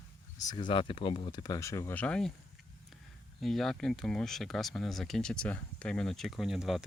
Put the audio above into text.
Зрізати, пробувати перший врожай. І як він, тому що якраз в мене закінчиться термін очікування 2.